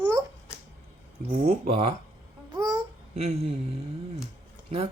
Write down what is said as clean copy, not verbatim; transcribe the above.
วูบเหรอ อือหือน่า